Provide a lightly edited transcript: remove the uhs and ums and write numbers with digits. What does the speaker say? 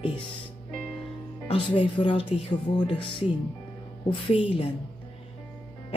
Is. Als wij vooral tegenwoordig zien hoeveel.